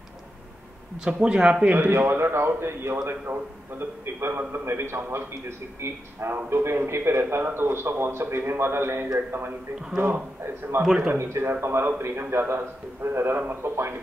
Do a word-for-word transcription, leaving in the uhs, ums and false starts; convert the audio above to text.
Suppose यहाँ पे entry, ये वाला डाउट है, ये वाला डाउट मतलब एक बार मतलब मैं भी चाहूंगा कि जैसे कि जो भी एंट्री पे रहता है ना, तो उसका कौन सा प्रीमियम वाला लें at the money पे, हाँ, जो ऐसे मार्केट में नीचे जाए तो हमारा प्रीमियम ज्यादा ज्यादा हमको पॉइंट।